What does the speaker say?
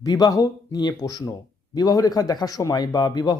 বিবাহ নিয়ে প্রশ্ন। বিবাহ রেখা দেখার সময় বা বিবাহ।